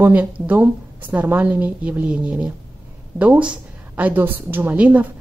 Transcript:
Альбоме «Дом с нормальными явлениями». Доус, Айдос Джумалинов,